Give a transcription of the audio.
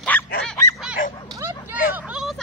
Good girl.